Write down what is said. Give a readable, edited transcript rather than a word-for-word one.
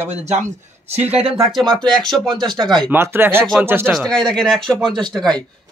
জাম silk item থাকছে মাত্র 150 টাকায়। মাত্র 150 টাকা। টাকায় দেখেন, 150 টাকায়।